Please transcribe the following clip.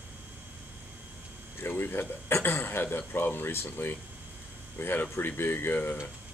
Yeah, we've had that problem recently. We had a pretty big